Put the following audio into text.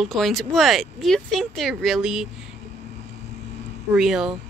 Coins. What? You think they're really real?